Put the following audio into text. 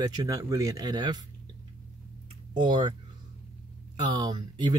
That you're not really an NF, or even.